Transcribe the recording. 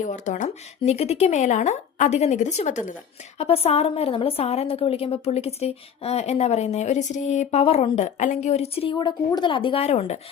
ഓർത്തോണം, നികുതിക്ക് മേലാണ് അധിക നികുതി ചുമത്തുന്നത്. അപ്പോൾ സാറുമാർ, നമ്മൾ സാറെന്നൊക്കെ വിളിക്കുമ്പോൾ പുള്ളിക്ക് ഇച്ചിരി എന്നാ പറയുന്നത്, ഒരു ഇച്ചിരി പവറുണ്ട്, അല്ലെങ്കിൽ ഒരു ഇച്ചിരി കൂടെ കൂടുതൽ അധികാരമുണ്ട്.